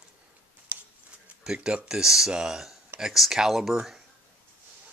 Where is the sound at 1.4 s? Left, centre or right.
Centre.